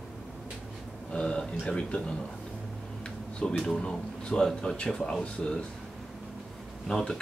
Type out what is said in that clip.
Inherited or not. So we don't know. So I'll check for ulcers. Now the